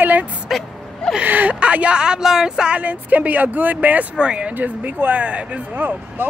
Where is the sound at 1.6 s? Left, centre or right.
Right.